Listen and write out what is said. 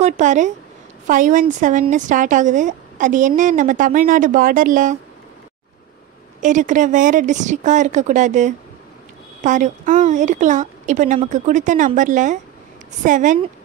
Code பாரு, 517ன்னு start ஆகுது. அது என்ன நம்ம தமிழ்நாடு பார்டரில் இருக்கிற வேறு டிஸ்ட்ரிக்டாக இருக்கக்கூடாது பாரு. ஆ இருக்கலாம். இப்போ நமக்கு கொடுத்த நம்பரில் 7.